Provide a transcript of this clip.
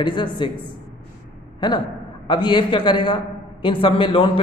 That is a 6, है ना। अब ये F क्या करेगा, इन सब में लोन।